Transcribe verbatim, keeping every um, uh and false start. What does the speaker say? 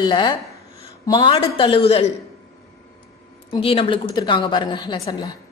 மாடு தழுவுதல் இங்கேயும் நம்மளுக்கு கொடுத்துருக்காங்க பாருங்க லெசன்ல.